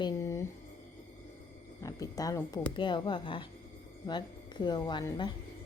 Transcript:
เป็น ปิดตาหลวงปู่แก้วป่ะคะ วัดเครือวันป่ะ